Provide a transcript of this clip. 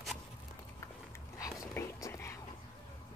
Have some pizza now.